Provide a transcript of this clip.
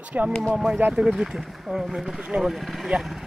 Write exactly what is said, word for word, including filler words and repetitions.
उसके अम्मी मैं जाते हुए भी थे और मेरे को कुछ नहीं बोले या।